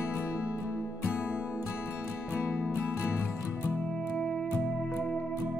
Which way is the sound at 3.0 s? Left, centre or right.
Centre.